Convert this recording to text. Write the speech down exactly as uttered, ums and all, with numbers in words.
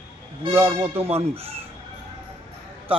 বুড়ার মতো মানুষ।